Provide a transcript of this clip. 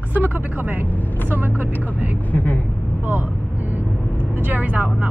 Summer could be coming. Summer could be coming. But the jury's out on that.